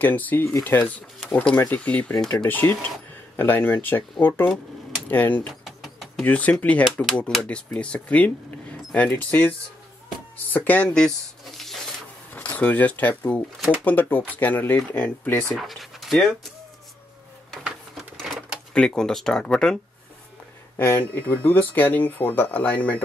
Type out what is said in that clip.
Can see it has automatically printed a sheet, alignment check auto, and you simply have to go to the display screen and it says scan this. So you just have to open the top scanner lid and place it here. Click on the start button and it will do the scanning for the alignment.